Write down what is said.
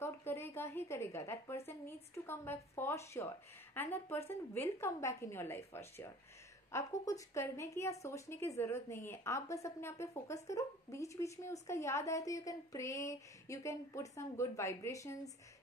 Out करेगा ही करेगा। That person needs to come back for sure and that person will come back in your life for sure. आपको कुछ करने की या सोचने की जरूरत नहीं है, आप बस अपने आप पे फोकस करो। बीच बीच में उसका याद आए तो you can pray, you can put some good vibrations.